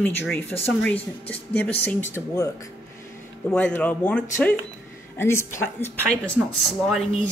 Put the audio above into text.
Imagery. For some reason, it just never seems to work the way that I want it to. And this paper's not sliding.